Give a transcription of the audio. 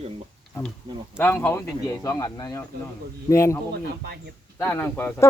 ครับ แต่ของเขามันเป็นเดี่ยวสองอันนะเนาะ แม่น เขาบ่มี ต้านั่งขวา